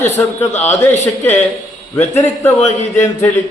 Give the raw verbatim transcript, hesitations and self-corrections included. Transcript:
ಸರ್ಕಾರದ ಆದೇಶಕ್ಕೆ ವ್ಯತಿರಿಕ್ತವಾಗಿದೆ ಅಂತ ಹೇಳಿ.